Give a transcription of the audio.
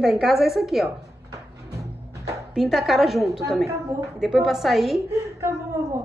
Em casa é isso aqui, ó. Pinta a cara junto também. Acabou. E depois pra sair... Acabou, vovó.